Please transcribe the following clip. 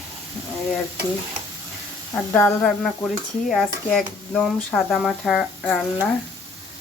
এই আর কি। আর ডাল রান্না করেছি আজকে, একদম সাদা মাঠা রান্না।